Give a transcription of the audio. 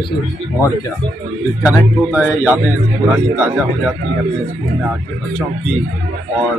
और क्या कनेक्ट होता है, यादें पुरानी ताज़ा हो जाती हैं अपने स्कूल में आके बच्चों की और।